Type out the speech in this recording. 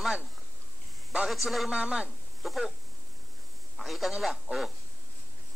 Bakit sila yumaman? Ito po. Makita nila. Oh.